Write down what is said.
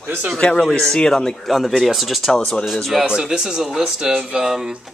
You can't really see it on the video, so just tell us what it is real quick. So this is a list of